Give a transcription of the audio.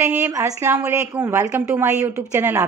अस्सलाम वालेकुम, welcome to my YouTube channel. आप।